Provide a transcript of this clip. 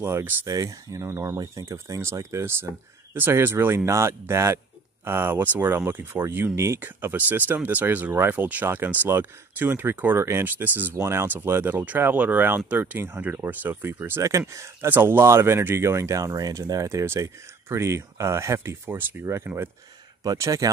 Slugs, they, you know, normally think of things like this, and this right here is really not that, what's the word I'm looking for, unique of a system. This right here is a rifled shotgun slug, 2 3/4 inch. This is 1 ounce of lead that'll travel at around 1,300 or so feet per second. That's a lot of energy going downrange, and there right there is a pretty hefty force to be reckoned with. But check out.